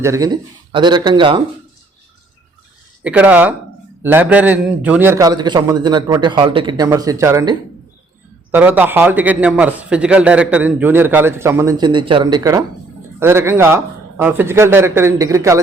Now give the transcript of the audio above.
జరిగింది. అదే రకంగా ఇక్కడ లైబ్రరీ జూనియర్ కాలేజీకి సంబంధించినటువంటి hall ticket numbers ఇచ్చారండి. తర్వాత hall ticket numbers physical director in junior కాలేజీకి సంబంధించింది ఇచ్చారండి ఇక్కడ. అదే రకంగా physical director in degree college.